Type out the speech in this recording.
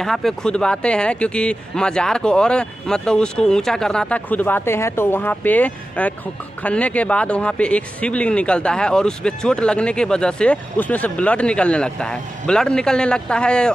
यहाँ पे खुदवाते हैं क्योंकि मज़ार को और मतलब उसको ऊंचा करना था, खुदवाते हैं तो वहाँ पे खनने के बाद वहाँ पे एक शिवलिंग निकलता है और उस पर चोट लगने की वजह से उसमें से ब्लड निकलने लगता है, ब्लड निकलने लगता है।